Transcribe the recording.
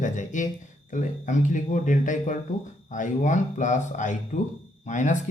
যায়? এ। তাহলে আমি কি লিখবো? Delta equal to I one plus I two minus কি?